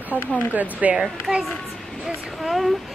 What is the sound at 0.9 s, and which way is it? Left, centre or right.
Speech, centre.